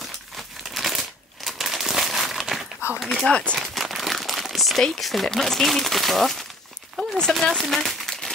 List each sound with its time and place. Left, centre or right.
0.7 s crumpling: centre
3.0 s a sound: centre
3.3 s speech: centre
3.5 s speech: centre